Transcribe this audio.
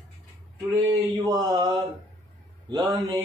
Today you are learning.